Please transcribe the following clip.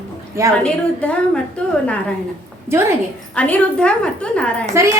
ಯಾವುದು? ಅನಿರುದ್ಧ ಮತ್ತು ನಾರಾಯಣ. ಜೋರಾಗಿ. ಅನಿರುದ್ಧ ಮತ್ತು ನಾರಾಯಣ. ಸರಿಯಾದ.